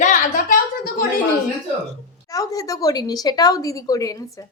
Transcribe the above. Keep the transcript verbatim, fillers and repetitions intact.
আদাটাও থেতো করিনি, তাও থেতো করিনি, সেটাও দিদি করে এনেছে।